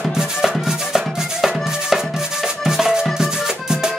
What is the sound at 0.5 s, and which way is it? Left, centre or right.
Music, centre.